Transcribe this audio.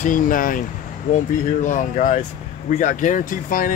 9. Won't be here long, guys. We got guaranteed finance.